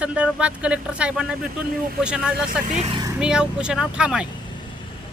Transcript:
संदर्भात कलेक्टर साहेबांना भेटून मी उपोषणासाठी मी या उपोषणावर ठाम आहे.